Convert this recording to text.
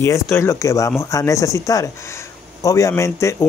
Y esto es lo que vamos a necesitar. Obviamente.